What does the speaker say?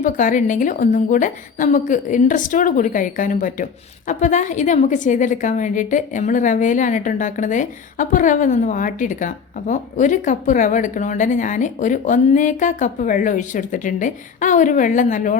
ഇപ്പോൾ കറി ഉണ്ടെങ്കിൽ ഒന്നും കൂടെ നമുക്ക് ഇൻട്രസ്റ്റോട് കൂടി കഴിക്കാനും പറ്റും. അപ്പോൾ ഇത് നമുക്ക് ചെയ്തെടുക്കാൻ വേണ്ടിയിട്ട് നമ്മൾ റവയിലാണ് കേട്ടോ ഉണ്ടാക്കണത്. അപ്പോൾ റവ ഒന്ന് വാട്ടിയെടുക്കണം. അപ്പോൾ ഒരു കപ്പ് റവ എടുക്കണോണ്ട് തന്നെ ഞാൻ ഒരു 1.25 കപ്പ് വെള്ളം ഒഴിച്ചു കൊടുത്തിട്ടുണ്ട്. ആ ഒരു വെള്ളം നല്ലോണം